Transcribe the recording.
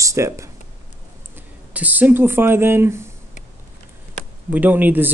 Step. To simplify then, we don't need the